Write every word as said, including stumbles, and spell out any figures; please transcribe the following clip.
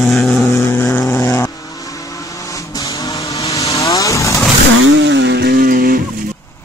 (no speech)